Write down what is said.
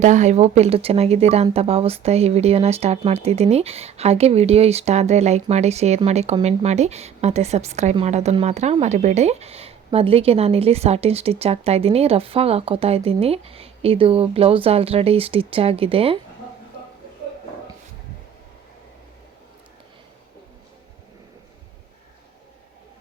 I hope ಎಲ್ಲರೂ ಚೆನ್ನಾಗಿದ್ದೀರಾ ಅಂತ ಭಾವಿಸ್ತಾ ಈ ವಿಡಿಯೋನ ಸ್ಟಾರ್ಟ್ ಮಾಡ್ತಿದ್ದೀನಿ. ಹಾಗೆ ವಿಡಿಯೋ ಇಷ್ಟ ಆದರೆ ಲೈಕ್ ಮಾಡಿ, ಶೇರ್ ಮಾಡಿ, ಕಾಮೆಂಟ್ ಮಾಡಿ ಮತ್ತು ಸಬ್ಸ್ಕ್ರೈಬ್ ಮಾಡೋದನ್ನು ಮಾತ್ರ ಮರಿಬೇಡಿ. ಮೊದಲಿಗೆ ನಾನಿಲ್ಲಿ ಸಾಟಿನ್ ಸ್ಟಿಚ್ ಹಾಕ್ತಾಯಿದ್ದೀನಿ, ರಫಾಗಿ ಹಾಕೋತಾ ಇದ್ದೀನಿ. ಇದು blouse already stitch ಆಗಿದೆ.